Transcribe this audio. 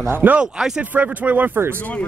No, I said Forever 21 first.